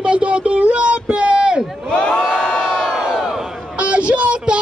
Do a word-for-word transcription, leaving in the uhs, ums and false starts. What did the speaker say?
Rimador do rap! A J.